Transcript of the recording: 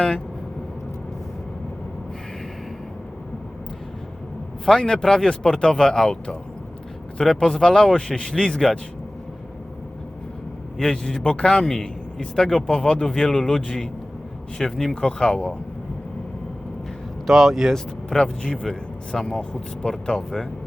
Fajne, prawie sportowe auto, które pozwalało się ślizgać, jeździć bokami i z tego powodu wielu ludzi się w nim kochało. To jest prawdziwy samochód sportowy.